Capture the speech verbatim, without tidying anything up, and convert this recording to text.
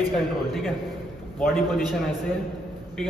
Control, ठीक है। Body position ऐसे है, ठीक है।